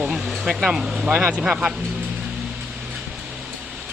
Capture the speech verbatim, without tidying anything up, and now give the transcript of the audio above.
ผมแมกนัมร้อยห้าสิบห้าพัด